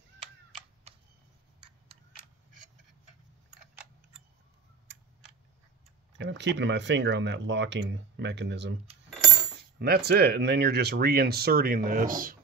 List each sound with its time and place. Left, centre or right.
6.1 s speech: right
9.8 s speech: right